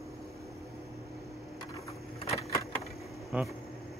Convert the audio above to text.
Huh.